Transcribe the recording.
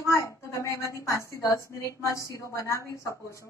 હોય તો તમે એમાંથી 5થી 10 મિનિટમાં જ શીરો બનાવી શકો છો.